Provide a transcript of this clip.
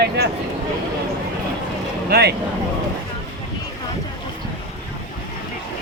Bye.